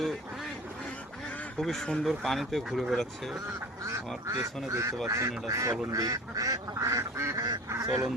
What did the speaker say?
খুবই সুন্দর পানিতে ঘুরে বেড়াচ্ছে। আমার পেছনে দেখতে পাচ্ছেন এটা চলন বিল। চলন।